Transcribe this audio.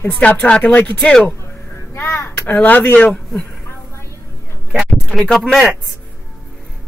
And stop talking like you two. No. I love you. Okay, give me a couple minutes.